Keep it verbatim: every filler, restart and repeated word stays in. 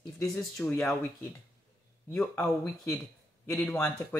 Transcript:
If this is true, you are wicked. You are wicked. You didn't want to take